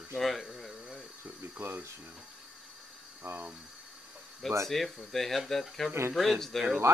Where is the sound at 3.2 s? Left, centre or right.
Right.